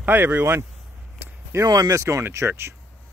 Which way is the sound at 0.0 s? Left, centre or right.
Right.